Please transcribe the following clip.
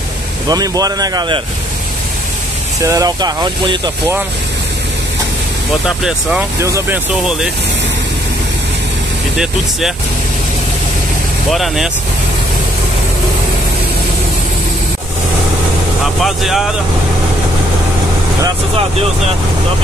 Vamos embora, né, galera? Acelerar o carrão de bonita forma. Botar pressão. Deus abençoe o rolê. Que dê tudo certo. Bora nessa. Rapaziada, graças a Deus, né?